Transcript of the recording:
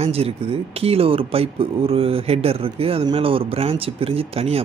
இருக்குது. கீழே ஒரு பைப்பு, ஒரு ஹெட்டர் இருக்குது. அது மேலே ஒரு பிரான்ச் பிரிஞ்சு தனியாக.